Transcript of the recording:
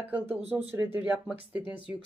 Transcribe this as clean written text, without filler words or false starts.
Alakalı da uzun süredir yapmak istediğiniz